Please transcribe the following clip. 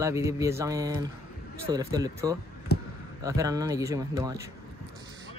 Επειδή πιέζαμε στο τελευταίο λεπτό, καταφέραμε να νικήσουμε το μάτσο.